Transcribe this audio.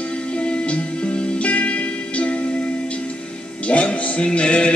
Once in